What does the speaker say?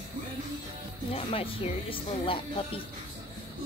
Not much here, just a little lap puppy.